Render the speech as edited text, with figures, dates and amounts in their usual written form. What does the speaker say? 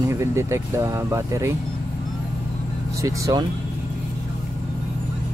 He will detect the battery. Switch on.